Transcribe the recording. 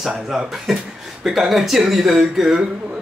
是吧？被刚刚建立的一个。